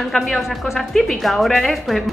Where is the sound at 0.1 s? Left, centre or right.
Centre.